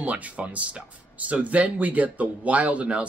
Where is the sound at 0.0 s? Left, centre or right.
Right.